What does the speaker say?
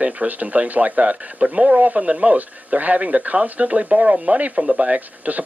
Interest and things like that. But more often than most, they're having to constantly borrow money from the banks to support.